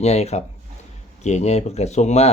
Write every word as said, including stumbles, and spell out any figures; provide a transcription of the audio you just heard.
ใหญ่ครับ เก๋ใหญ่เพิ่นก็ส่งมา